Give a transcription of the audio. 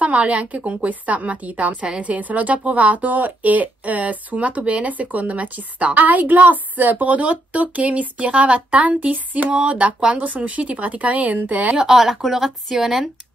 Male anche con questa matita, cioè nel senso l'ho già provato e sfumato bene, secondo me ci sta. Eye Gloss, prodotto che mi ispirava tantissimo da quando sono usciti praticamente. Io ho la colorazione.